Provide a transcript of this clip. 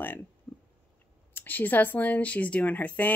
She's hustling. She's doing her thing.